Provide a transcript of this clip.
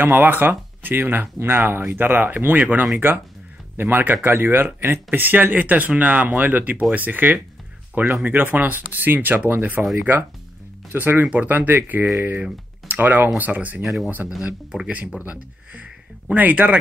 Gama baja, ¿sí? Una guitarra muy económica de marca Caliber. En especial esta es una modelo tipo SG con los micrófonos sin chapón de fábrica. Esto es algo importante que ahora vamos a reseñar y vamos a entender por qué es importante. Una guitarra